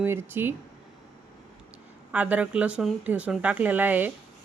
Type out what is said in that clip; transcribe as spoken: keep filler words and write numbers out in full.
मिरची, अद्रक लसूण ठेसून टाकलेला आहे.